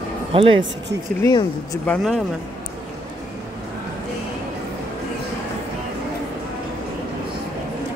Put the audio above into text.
Olha esse aqui, que lindo, de banana.